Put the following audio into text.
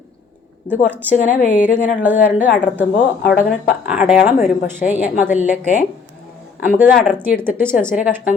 ഇത് കുറച്ചിങ്ങനെ വേര് ഇങ്ങനെ ഉള്ളത് കാരണം അടർത്തുമ്പോൾ അവിടെ ഇങ്ങനെ അടയാളം വരും. പക്ഷേ മതിലിലൊക്കെ നമുക്കിത് അടർത്തിയെടുത്തിട്ട് ചെറിയ ചെറിയ കഷ്ണങ്ങൾ.